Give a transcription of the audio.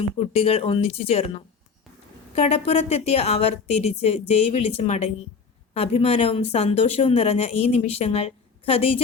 കുട്ടികൾ ഒന്നിച്ചു ചേർന്നു. കടപ്പുറത്തെത്തിയ അവർ തിരിച്ച് ജയ് വിളിച്ച് മടങ്ങി. അഭിമാനവും സന്തോഷവും നിറഞ്ഞ ഈ നിമിഷങ്ങൾ ഖദീജ.